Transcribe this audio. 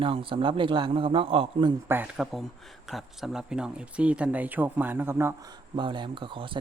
น้องสำหรับเลขล่างนะครับเนาะออก 18 ครับผมครับสำหรับพี่น้อง FC ท่านใดโชคมานะครับเนาะเบาแหลมก็ขอแส